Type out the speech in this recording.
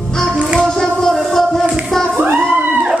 I can wash out 44 pairs of socks in one.